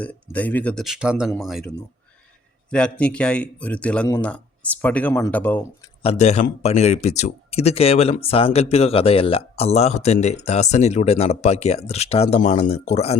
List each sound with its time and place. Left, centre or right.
0.0 s a man's voice: centre
6.0 s speech: left